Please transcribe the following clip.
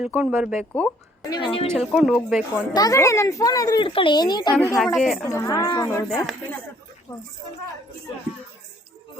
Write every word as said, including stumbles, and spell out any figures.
ಚೆಲ್ಕೊಂಡು ಬರಬೇಕು, ಚೆಲ್ಕೊಂಡು ಹೋಗ್ಬೇಕು ಅಂತ. ನನ್ನ ಫೋನ್ ಆದ್ರೂ ಇಟ್ಕೊಳ್ಳಿ. ನಾನು ಹಾಗೆ ಮಾಡ್ಕೊಂಡು ಹೋದೆ.